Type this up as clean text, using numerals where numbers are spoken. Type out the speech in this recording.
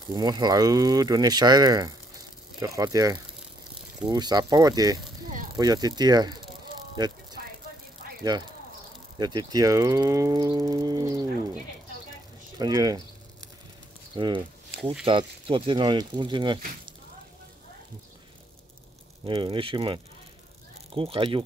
Kuv muab hlawv rau nej saib na, rau qhov tias kuv xav paub tias puas yog tiag tiag. Yog tiag tiag. Kub tas tuaj tej no kub tej no. Nej saib mas, kub qav yus.